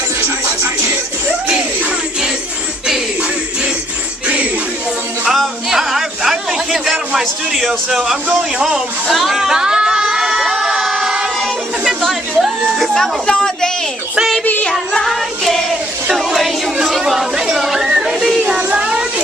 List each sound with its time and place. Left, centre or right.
0.2 s music: right
5.2 s a sound: centre
7.2 s a man's voice: centre
9.1 s crowd: centre
11.8 s a sound: centre
12.9 s child singing: centre
14.4 s music: left
14.7 s child singing: centre
16.1 s speech: centre
17.0 s a sound: centre
18.5 s music: centre